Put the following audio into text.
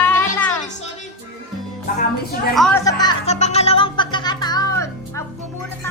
Baka may sigarilyo. Oh, sa pangalawang pagkakataon, magbubunot.